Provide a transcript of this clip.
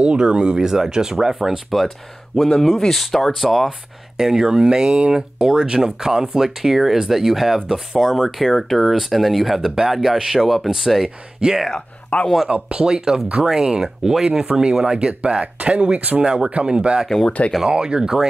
Older movies that I just referenced, but when the movie starts off and your main origin of conflict here is that you have the farmer characters and then you have the bad guys show up and say, yeah, I want a plate of grain waiting for me when I get back. 10 weeks from now, we're coming back and we're taking all your grain.